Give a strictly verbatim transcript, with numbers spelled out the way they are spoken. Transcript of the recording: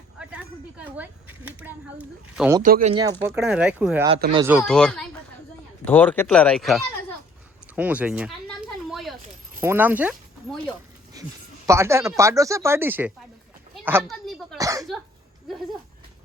અટાણ સુધી કઈ હોય દીપડાને હાઉસ? તો હું તો કે અહીંયા પકડાને રાખ્યું છે. આ તમે જો ઢોર, ઢોર કેટલા રાખ્યા? શું છે અહીંયા? આનું નામ છે ને મોયો છે. શું નામ છે? મોયો. પાડા, પાડો છે, પાડી છે? પાડો છે. એને નાક જ નહીં પકડવા દે. જો જો જો.